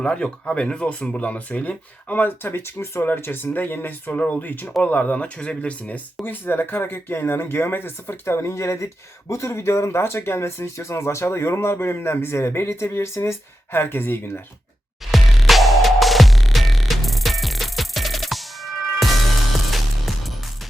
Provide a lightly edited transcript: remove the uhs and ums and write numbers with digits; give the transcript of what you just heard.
Yok. Haberiniz olsun, buradan da söyleyeyim. Ama tabii çıkmış sorular içerisinde yeni nesil sorular olduğu için oralardan da çözebilirsiniz. Bugün sizlerle Karekök Yayınları'nın Geometri 0 kitabını inceledik. Bu tür videoların daha çok gelmesini istiyorsanız aşağıda yorumlar bölümünden bizlere belirtebilirsiniz. Herkese iyi günler.